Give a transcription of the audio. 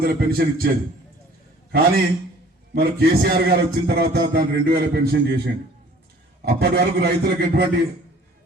Pension ఇచ్చేది. కానీ మన కేసీఆర్ గారు వచ్చిన తర్వాత దాన్ని 2000 పెన్షన్ చేసిండు. అప్పటి వరకు రైతులకు ఎటువంటి